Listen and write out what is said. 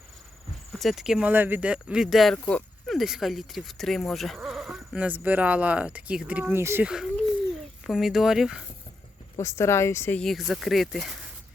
Оце таке мале відерко, ну, десь хай літрів 3, може, назбирала таких дрібніших помідорів. Постараюся їх закрити.